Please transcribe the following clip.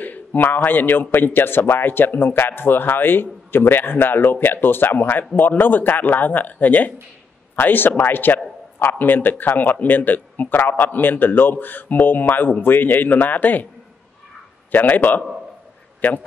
មកឲ្យញាតិញោមពេញចិត្តសប្បាយចិត្តក្នុងការធ្វើហើយជំរះនៅលោភៈទោសៈមោហៈ បុណ្យហ្នឹងវាកើតឡើងឃើញទេ? ហើយសប្បាយចិត្ត អត់មានទៅខឹង អត់មានទៅក្រោធ អត់មានទៅលោមមោម៉ៅវង្វេងអីនរណាទេ ចឹងអីបង។ ចឹង។